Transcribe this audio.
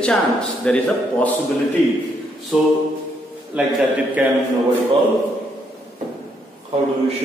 Chance, there is a possibility. So like that it can, what you call, how do you show?